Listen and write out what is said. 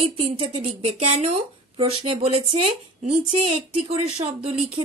এই তিনটাতে লিখবে। কেন? প্রশ্নে বলেছে নিচে একটি করে শব্দ লিখে।